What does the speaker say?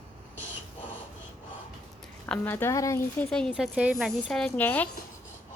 엄마도 하랑이 세상에서 제일 많이 사랑해.